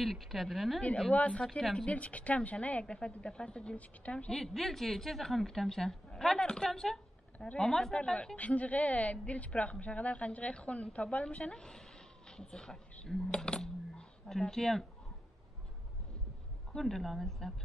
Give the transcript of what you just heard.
دل کته داره، نه؟ و از خاطر که دل شی کته میشه، نه؟ یک دفعه دو دفعه دل شی کته میشه. دل شی چیز رقم کته میشه؟ قلب کته میشه؟ آره، آماس قدر قنجقه دل شی پراخ میشه، قدر قنجقه خون تابال میشه، نه؟ از خاطر. تونتی هم کند لامصب.